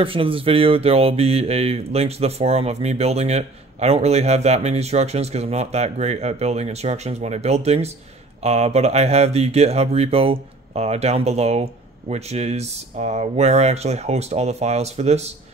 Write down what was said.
Description of this video, there will be a link to the forum of me building it. I don't really have that many instructions because I'm not that great at building instructions when I build things. But I have the GitHub repo down below, which is where I actually host all the files for this.